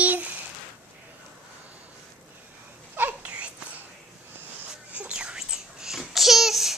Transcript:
Kiss.